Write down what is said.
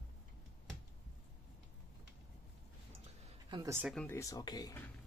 And the second is okay.